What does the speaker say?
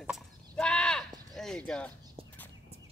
Ah! There you go.